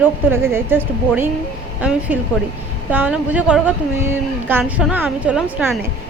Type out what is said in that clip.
বিরক্ত লেগে যায়, জাস্ট বোরিং আমি ফিল করি। তো আমি বললাম পুজো করো, তুমি গান শোনো, আমি চললাম স্নানে।